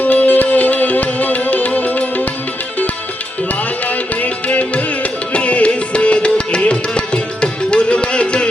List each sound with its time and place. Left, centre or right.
0.0 s music: left
3.5 s music: left